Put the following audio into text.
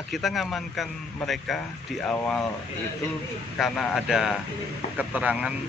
Kita ngamankan mereka di awal itu karena ada keterangan.